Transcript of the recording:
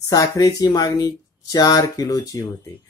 साखरेची मागणी 4 किलोची होते.